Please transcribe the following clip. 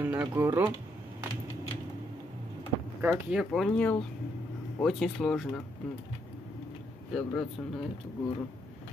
На гору. Как я понял, очень сложно забраться на эту гору.